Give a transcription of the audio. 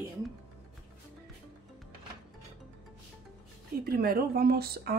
Bien. Y primero vamos a